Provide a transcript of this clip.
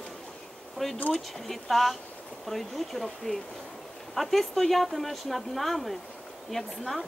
Пройдуть літа, пройдуть роки, а ти стоятимеш над нами, як знак.